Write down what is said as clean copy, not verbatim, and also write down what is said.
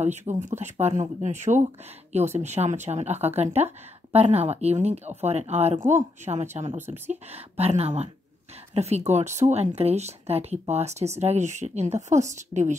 یہِ چھُ أمِس کوٗتاہ چھُ پَرنُک شوق، یہِ اوس أمِس شامَن شامَن اَکھ اَکھ گھنٹہ پَرناوان، evening for an hour گوٚو، شامَن شامَن اوس أمِس یہِ پَرناوان۔ Rafi got so encouraged that he passed his graduation in the first division.